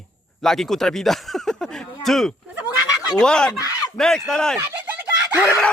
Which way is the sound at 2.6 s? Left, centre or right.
Left.